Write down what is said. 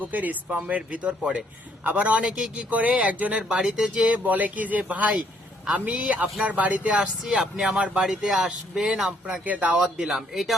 ফেসবুকের স্প্যামের ভিতর পড়ে। আবার অনেকেই কি করে, একজনের বাড়িতে যেয়ে বলে কি যে ভাই আমি আপনার বাড়িতে আসছি, আপনি আমার বাড়িতে আসবেন, আপনাকে দাওয়াত দিলাম। এটা।